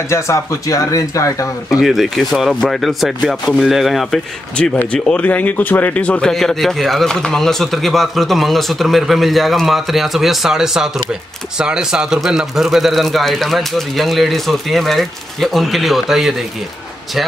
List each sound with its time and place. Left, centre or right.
0.1 s speech: left
1.7 s speech: centre
4.9 s speech: centre
6.3 s speech: centre